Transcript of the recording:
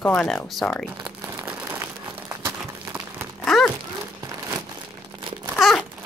Guano, sorry. Ah! Ah!